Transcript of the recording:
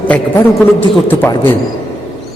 একবার উপলব্ধি করতে পারবেন।